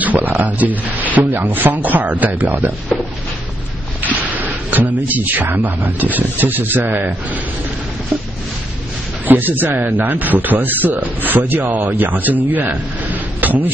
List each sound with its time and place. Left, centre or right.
0.0 s a sound: right
0.3 s a man's voice: right
4.3 s a man's voice: right
9.2 s a man's voice: right